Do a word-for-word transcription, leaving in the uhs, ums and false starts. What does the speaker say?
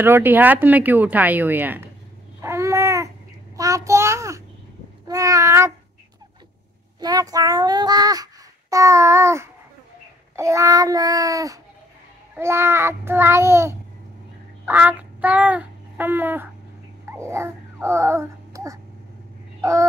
रोटी हाथ में क्यों उठाई हुई है? अम्मा कहते हैं मैं आप मैं खाऊंगा तो ला मैं ला तुम्हारे पाकिस्तान हम ओ ओ।